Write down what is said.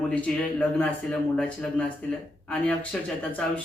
मुलीचे लग्न असतील, मुलाचे लग्न असतील आणि अक्षरशः त्याचं आयुष्य.